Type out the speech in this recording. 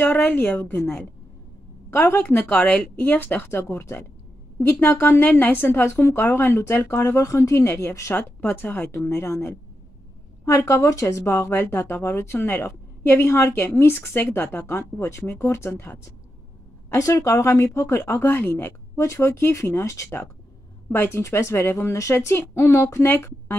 Վաճառել և գնել։ Կարող եք նկարել և ստեղծագործել։ Գիտնականներն այս ընթացքում կարող են լուծել կարևոր խնդիրներ և շատ բացահայտումներ անել։ Հարկավոր չէ զբաղվել դատավարություններով և իհարկե մի սկսեք դատական ոչ մի գործընթաց։ Այսօր կարող է մի փոքր ագահ լինեք, ոչ ոքի ֆինանս չտաք, բայց ինչպես վերևում նշեցի, ում օգնեք,